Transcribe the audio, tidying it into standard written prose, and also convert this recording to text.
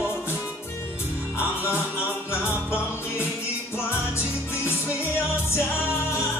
Она одна по мне и плачет, и смеется.